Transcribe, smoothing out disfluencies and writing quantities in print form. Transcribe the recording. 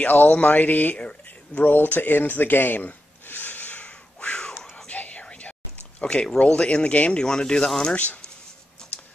Almighty roll to end the game. Whew. Okay, here we go. Okay, roll to end the game. Do you want to do the honors?